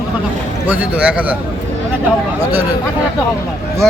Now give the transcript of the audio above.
বলছি তো 1000। কত হলো?